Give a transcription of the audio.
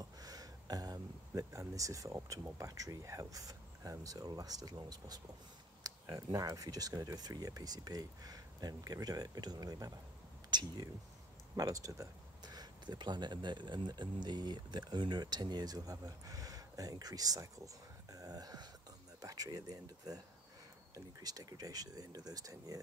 And this is for optimal battery health, so it'll last as long as possible. Now, if you're just going to do a 3-year PCP and get rid of it, it doesn't really matter to you. It matters to the planet, and the owner at 10 years will have a increased cycle on their battery at the end of an increased degradation at the end of those 10 years.